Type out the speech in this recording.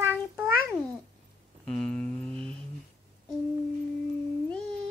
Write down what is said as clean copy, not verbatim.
Pelangi-pelangi. Ini.